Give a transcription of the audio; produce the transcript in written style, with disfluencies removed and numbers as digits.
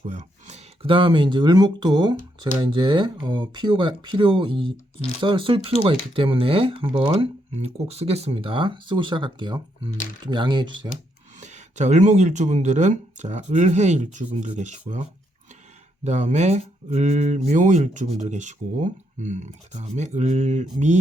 고요. 그 다음에 이제 을목도 제가 이제 쓸 필요가 있기 때문에 한번 꼭 쓰겠습니다. 쓰고 시작할게요. 좀 양해해 주세요. 자, 을목일주분들은 자, 을해일주분들 계시고요. 그 다음에 을묘일주분들 계시고, 그 다음에 을미.